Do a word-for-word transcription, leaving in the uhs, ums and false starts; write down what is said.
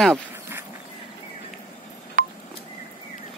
आप?